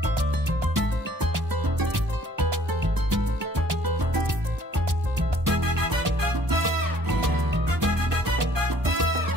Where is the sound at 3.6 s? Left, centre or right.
Right.